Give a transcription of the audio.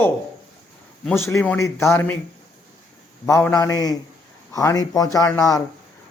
મુસ્લિમોની ધાર્મિક ભાવનાને હાનિ પહોંચાડનાર.